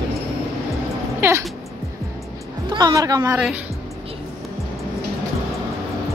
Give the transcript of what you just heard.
Ya, itu kamar-kamarnya.